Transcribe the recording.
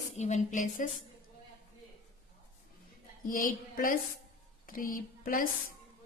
Even places. 8 plus 3 plus.